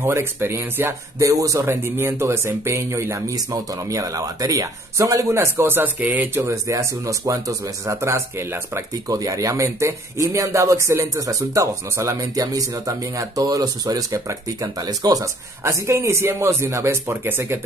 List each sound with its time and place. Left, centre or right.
0.0 s speech: right
1.3 s speech: right
3.9 s speech: right
6.3 s speech: right
6.7 s speech: right
9.1 s speech: right
15.6 s speech: right